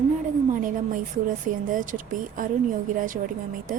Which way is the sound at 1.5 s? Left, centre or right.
Right.